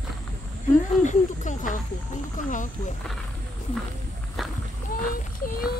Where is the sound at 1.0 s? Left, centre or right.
Left.